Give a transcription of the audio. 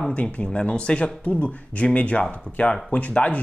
Um tempinho, né? Não seja tudo de imediato, porque a quantidade